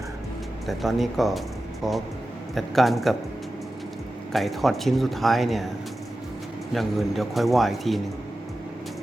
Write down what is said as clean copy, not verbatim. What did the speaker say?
แต่ตอนนี้ก็ขอจัดการกับ ไก่ทอดชิ้นสุดท้ายเนี่ย อย่างอื่นเดี๋ยวค่อยว่าอีกทีหนึ่ง